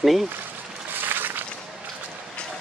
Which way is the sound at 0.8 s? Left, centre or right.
Right.